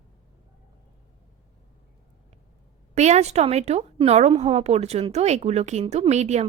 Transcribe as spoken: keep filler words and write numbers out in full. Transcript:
পেঁয়াজ টমেটো নরম হওয়া পর্যন্ত এগুলো কিন্তু মিডিয়াম।